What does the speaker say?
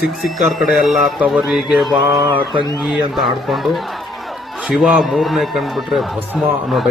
ಸಿಕ್ಕಾರ್ ಕಡೆ ಎಲ್ಲ ತವರಿಗೆ ಬಾ ತಂಗಿ ಅಂತ ಆಡ್ಕೊಂಡು, ಶಿವ ಮೂರನೇ ಕಂಡ್ಬಿಟ್ರೆ ಭಸ್ಮ ಅನ್ನೋ.